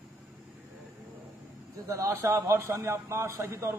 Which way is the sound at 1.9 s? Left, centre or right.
Right.